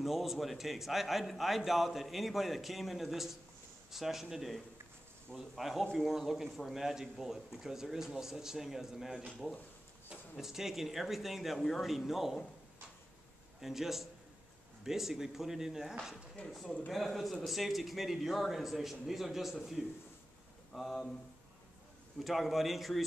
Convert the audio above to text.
Knows what it takes. I doubt that anybody that came into this session today was, I hope you weren't looking for a magic bullet, because there is no such thing as a magic bullet. It's taking everything that we already know and just basically put it into action. Okay, so the benefits of a safety committee to your organization, these are just a few. We talk about increased